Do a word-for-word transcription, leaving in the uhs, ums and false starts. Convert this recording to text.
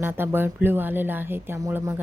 आता bird flu आलेला आहे, त्यामुळं मग.